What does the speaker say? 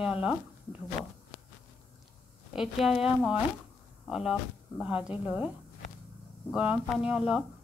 অলপ ধুব। এতিয়া এয়া মই অলপ ভাজি লৈ গৰম পানী অলপ।